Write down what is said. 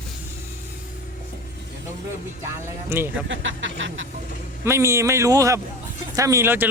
เดี๋ยวต้องเริ่มวิจารณ์แล้วครับ นี่ครับ ไม่มีไม่รู้ครับ ถ้ามีเราจะ